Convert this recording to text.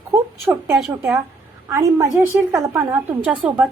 खूप छोट्या छोट्या आणि मजेशीर कल्पना तुमच्यासोबत.